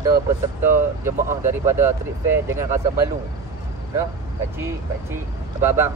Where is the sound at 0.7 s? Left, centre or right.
Centre.